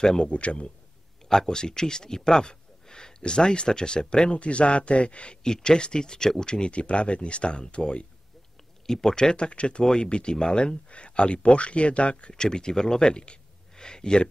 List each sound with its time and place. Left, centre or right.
0.0 s speech: left
0.3 s a man's voice: left
1.3 s speech: left
5.4 s speech: left
8.8 s speech: centre; by 12.4 s left
12.4 s speech: left